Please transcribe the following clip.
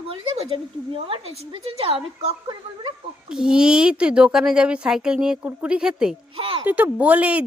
বলে দেবো যে তুমিও আমার পেছন পেছন যাও, আমি কখনো বলবো না, কখনো। কি তুই দোকানে যাবি সাইকেল নিয়ে কুরকুরি খেতে? হ্যাঁ। তুই তো বলেই।